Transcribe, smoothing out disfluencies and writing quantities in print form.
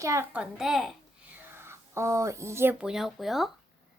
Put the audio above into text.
할 건데, 이게 뭐냐고요?